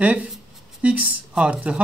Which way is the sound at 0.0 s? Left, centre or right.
Centre.